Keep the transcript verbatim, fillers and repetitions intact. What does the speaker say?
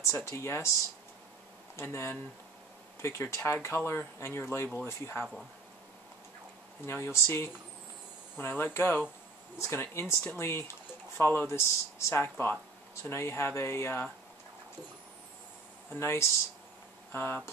Set to yes, and then pick your tag color and your label if you have one. And now you'll see when I let go, it's gonna instantly follow this Sackbot. So now you have a, uh, a nice uh,